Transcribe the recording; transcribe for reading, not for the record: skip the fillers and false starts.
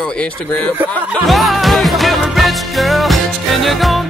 On Instagram. You're a rich girl, and you're gonna.